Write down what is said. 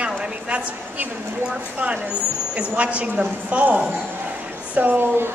I mean, that's even more fun is watching them fall. So.